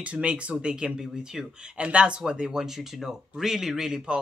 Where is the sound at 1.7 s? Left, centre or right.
Right.